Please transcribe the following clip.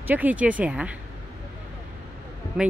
Trước khi chia sẻ, mình